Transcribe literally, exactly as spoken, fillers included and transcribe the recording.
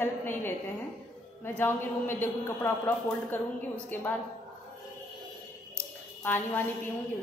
Help नहीं लेते हैं। मैं जाऊंगी रूम में, देखूँ कपड़ा वपड़ा फोल्ड करूँगी, उसके बाद पानी वानी पीऊँगी।